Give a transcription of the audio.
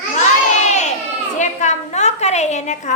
મળે. જે કામ ન કરે એને.